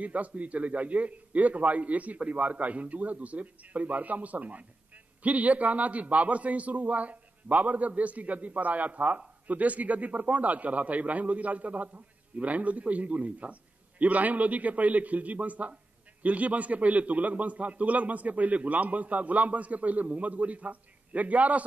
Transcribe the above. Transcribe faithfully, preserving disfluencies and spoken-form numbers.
दस पीढ़ी चले जाइए, एक भाई एक ही परिवार का हिंदू है, दूसरे परिवार का मुसलमान है। फिर यह कहना कि बाबर से ही शुरू हुआ है। बाबर जब देश की गद्दी पर आया था तो देश की गद्दी पर कौन राज कर रहा था? इब्राहिम लोदी राज कर रहा था। इब्राहिम लोदी कोई हिंदू नहीं था। इब्राहिम लोदी के पहले खिलजी वंश था, खिलजी वंश के पहले तुगलक वंश था, तुगलक वंश के पहले गुलाम वंश था, गुलाम वंश के पहले मोहम्मद गोरी था। ग्यारह।